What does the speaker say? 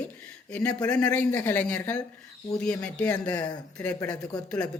என்னை போல நிறைந்த கலைஞர்கள் ஊதியமற்று அந்த திரைப்படத்துக்கு ஒத்துழைப்பு.